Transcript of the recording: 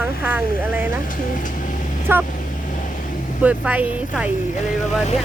างทางหรืออะไรนะคือ ชอบ เปิดไฟใส่อะไรประมาณเนี้ย